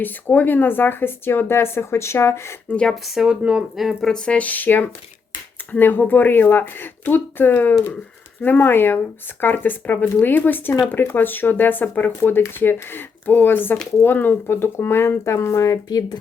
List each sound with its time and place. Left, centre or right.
0.0 s speech: left
2.6 s speech: centre
2.9 s speech: centre
4.1 s speech: centre; by 16.1 s left